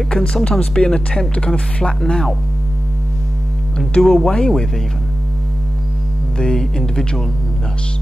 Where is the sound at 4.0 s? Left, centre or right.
Centre.